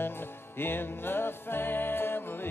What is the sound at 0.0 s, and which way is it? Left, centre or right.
Music, left.